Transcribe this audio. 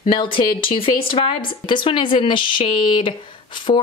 Melted Too Faced vibes. This one is in the shade